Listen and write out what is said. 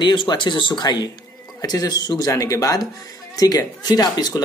उसको अच्छे से सुखाइए। अच्छे से सूख जाने के बाद, ठीक है, फिर आप इसको।